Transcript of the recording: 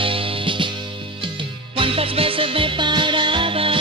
¿Cuántas veces me paraba?